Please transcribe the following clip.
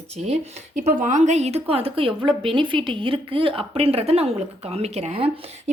இப்போ வாங்க, இதுக்கும் அதுக்கும் எவ்வளோ பெனிஃபிட் இருக்குது அப்படின்றத நான் உங்களுக்கு காமிக்கிறேன்.